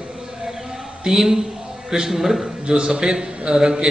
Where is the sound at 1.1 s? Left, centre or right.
Centre.